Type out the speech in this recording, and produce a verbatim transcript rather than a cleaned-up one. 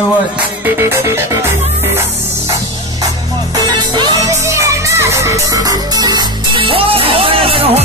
Vay.